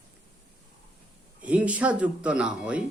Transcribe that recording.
হিংসাযুক্ত না হই।